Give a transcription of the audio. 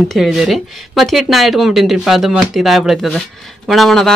ಅಂತ ಹೇಳಿದೆ ರೀ. ಮತ್ತು ಹಿಟ್ಟು ನಾ ಇಟ್ಕೊಂಡ್ಬಿಟ್ಟಿನಿ ರೀ ಅದು ಮತ್ತು ಇದಾಗ್ಬಿಡೈತದ ಒಣ ಒಣದ.